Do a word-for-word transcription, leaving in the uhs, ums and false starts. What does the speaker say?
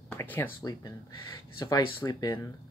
I can't sleep in, because if I sleep in,